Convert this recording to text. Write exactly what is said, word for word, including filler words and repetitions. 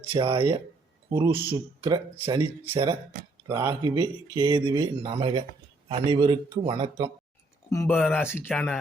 சாய குரு சுக்ர சனிச்சர ராகுவே கேதுவே நமக. அனைவருக்கும் வணக்கம். கும்ப ராசிக்கான.